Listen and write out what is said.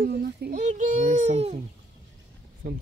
No, nothing. There is something.